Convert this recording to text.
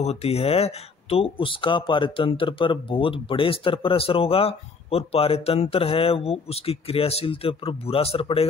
होती है तो उसका पारितंत्र पर बहुत बड़े स्तर पर असर होगा और पारितंत्र है वो उसकी क्रियाशीलता पर बुरा असर पड़ेगा।